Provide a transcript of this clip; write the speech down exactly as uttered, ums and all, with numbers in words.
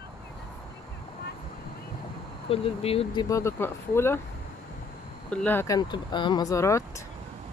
كل البيوت دي برضك مقفولة، كلها كانت تبقى مزارات.